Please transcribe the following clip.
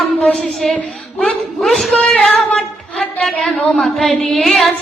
বসেছে, ঘুষ করে আমার হাতটা কেন মাথায় দিয়ে আছে?